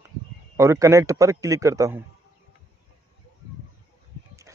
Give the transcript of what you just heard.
और कनेक्ट पर क्लिक करता हूँ।